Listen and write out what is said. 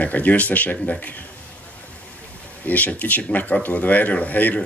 A győzteseknek, és egy kicsit meghatódva erről a helyről.